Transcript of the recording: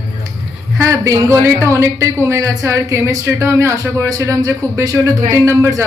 হ্যাঁ, বেঙ্গলিটা অনেকটাই কমে গেছে, আর কেমিস্ট্রিটাও আমি আশা করেছিলাম যে খুব বেশি হলে 2-3 নাম্বার যাবে।